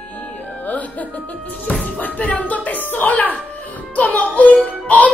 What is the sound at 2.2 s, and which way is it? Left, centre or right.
Music, left.